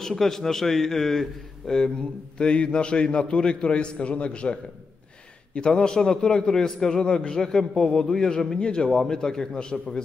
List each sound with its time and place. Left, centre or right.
0.0 s a man's voice: centre
2.3 s a man's voice: left